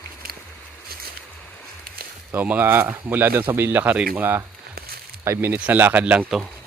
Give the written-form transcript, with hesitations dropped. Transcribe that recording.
So mga mula doon sa Villa Karin, mga 5 minutes na lakad lang to.